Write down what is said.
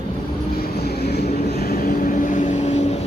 (no speech)